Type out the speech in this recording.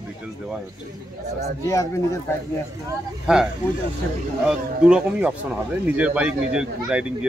Details দেওয়া হচ্ছে। যে আসবে নিজের বাইক নিয়ে আসবে? হ্যাঁ, দু রকমই অপশন হবে, নিজের বাইক, নিজের রাইডিং গিয়ার।